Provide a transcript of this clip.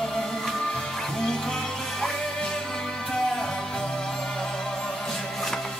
Kuka lentää.